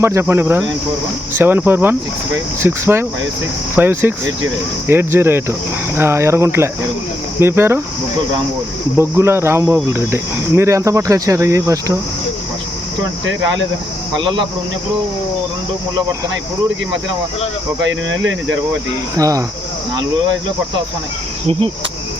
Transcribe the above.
Number చెప్పండి brother. 741. 741. 65. 65. 56. 56. 808. 808. ఎర్రగుంట్లే. మీ పేరు? బొగ్గులు రాంబోలు. బొగ్గుల రాంబాబులు రెడ్డి. మీరు ఎంత పట్టుకొచ్చారు ఈ ఫస్ట్? ఫస్ట్ అంటే రాలేదు. పళ్ళల్లో అప్పుడు ఉన్నప్పుడు రెండు ముళ్ళ పడుతున్నాయి. ఇప్పుడు ఈ మధ్యన ఒక 8 నెలలు అయింది జరగబట్టి. 4 5లో పడతా వస్తున్నాయి.